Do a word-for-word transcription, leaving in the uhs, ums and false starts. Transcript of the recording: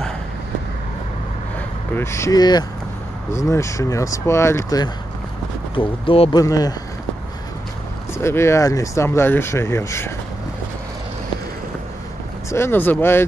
Прищі, знищені асфальти, ковдобини. Це реальність, там далі ще гірше. Це називається.